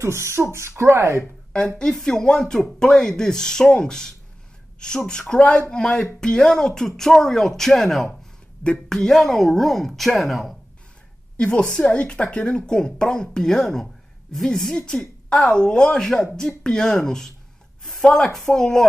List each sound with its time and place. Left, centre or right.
0.0 s speech: right
1.2 s a woman's voice: centre
11.3 s a woman's voice: centre